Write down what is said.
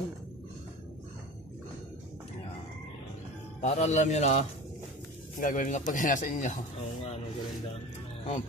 Yan. Para alam nyo na, ang gagawin mo na pag nasa inyo. Oo nga, ano, ganun dami. Oh,